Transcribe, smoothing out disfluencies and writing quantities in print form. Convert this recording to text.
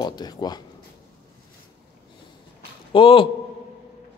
Ruote qua. Oh!